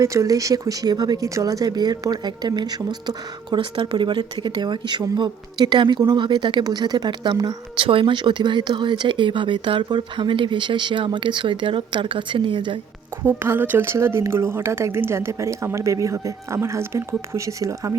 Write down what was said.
চললেই সে খুশি। এভাবে কি চলা যায়? বিয়ের পর একটা মেয়ের সমস্ত খরচ তার পরিবারের থেকে নেওয়া কি সম্ভব? এটা আমি কোনোভাবেই তাকে বোঝাতে পারতাম না। 6 মাস অতিবাহিত হয়ে যায় এইভাবে। তারপর ফ্যামিলি ভিসায় সে আমাকে সৌদি আরব তার কাছে নিয়ে যায়। খুব ভালো চলছিল দিনগুলো। হঠাৎ একদিন জানতে পারি আমার বেবি হবে। আমার হাজব্যান্ড খুব খুশি ছিল। আমি।